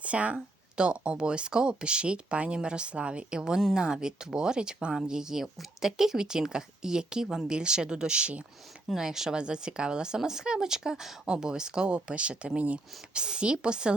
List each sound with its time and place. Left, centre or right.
0.0 s speech: right
9.0 s speech: centre; by 12.8 s right
13.1 s speech: right